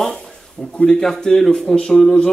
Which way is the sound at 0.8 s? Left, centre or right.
Centre.